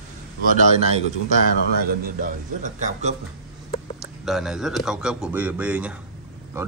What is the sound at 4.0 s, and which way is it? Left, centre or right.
Speech, centre.